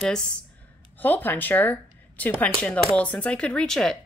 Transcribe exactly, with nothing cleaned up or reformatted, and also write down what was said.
this hole puncher to punch in the hole since I could reach it.